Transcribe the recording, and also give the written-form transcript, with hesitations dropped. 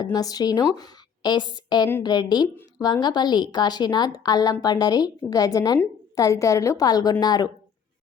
పద్మశ్రీను, SN Reddy, Vangapalli Kashinath, అల్లం పండరి, గజనన్ తదితరులు పాల్గొన్నారు.